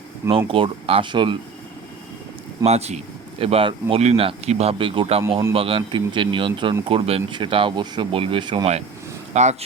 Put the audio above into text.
নৌকোর আসল মাঝি। এবার মলিনা কিভাবে গোটা মোহনবাগান টিমকে নিয়ন্ত্রণ করবেন সেটা অবশ্য বলবে সময়। আজ।